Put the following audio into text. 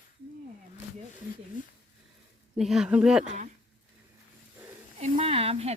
แม่มันเยอะจริง นี่ค่ะเพื่อน ๆไอ้หมาแผ่